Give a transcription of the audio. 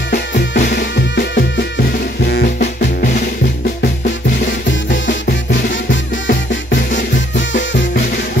(no speech)